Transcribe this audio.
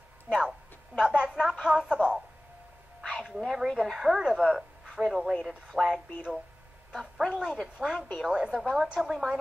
No, no, that's not possible. I've never even heard of a fritillated flag beetle. The fritillated flag beetle is a relatively minor